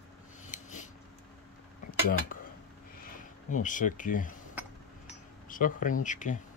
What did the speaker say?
Так, ну, всякие сахарнички.